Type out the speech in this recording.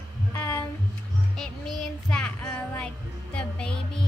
It means that like the baby.